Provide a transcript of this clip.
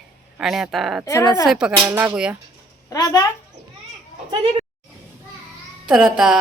आणि आता चला स्वयंपाकाला लागूया. राधा, चल इकडे. तर आता.